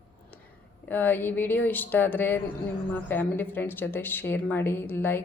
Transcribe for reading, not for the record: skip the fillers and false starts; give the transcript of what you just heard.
ಈ ವಿಡಿಯೋ ಇಷ್ಟ ಆದರೆ ನಿಮ್ಮ ಫ್ಯಾಮಿಲಿ ಫ್ರೆಂಡ್ಸ್ ಜೊತೆ ಶೇರ್ ಮಾಡಿ, ಲೈಕ್.